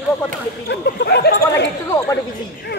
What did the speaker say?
Kau tak boleh pilih. Kau lagi teruk pada Billy.